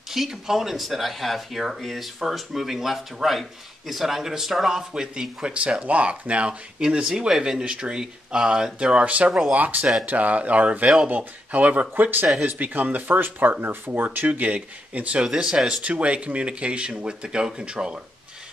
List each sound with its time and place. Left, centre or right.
0.1 s speech: centre
2.1 s a man's voice: centre
5.5 s speech: right
7.0 s a man's voice: centre
9.5 s speech: right
14.0 s speech: right
15.2 s a man's voice: centre
15.8 s speech: right